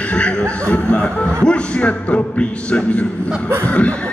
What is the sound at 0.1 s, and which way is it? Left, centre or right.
Speech, left.